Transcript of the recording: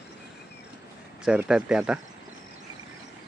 चरतायत ते आता.